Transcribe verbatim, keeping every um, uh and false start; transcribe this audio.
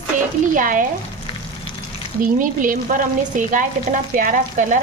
सेक लिया है, धीमी फ्लेम पर हमने सेका है। कितना प्यारा कलर।